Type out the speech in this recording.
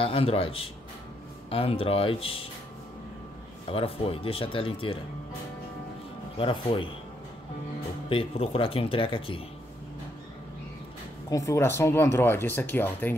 Android. Android. Agora foi, deixa a tela inteira. Agora foi. Vou procurar aqui um treco aqui. Configuração do Android, esse aqui, ó. Tem.